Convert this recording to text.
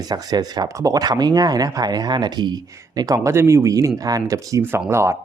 Success ครับเขาบอกว่าทำง่ายๆนะภายใน 5 นาที ในกล่องก็จะมีหวี 1 อันกับครีม 2 หลอด